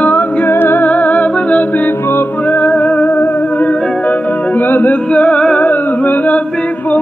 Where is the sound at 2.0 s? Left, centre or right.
Left.